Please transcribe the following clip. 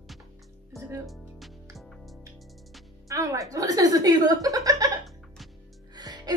Is it good? I don't like this either.